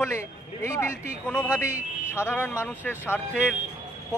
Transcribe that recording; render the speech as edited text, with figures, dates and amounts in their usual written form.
ফলে এই বিলটি কোনোভাবেই সাধারণ মানুষের স্বার্থের।